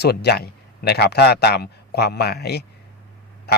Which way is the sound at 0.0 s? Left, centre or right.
Left.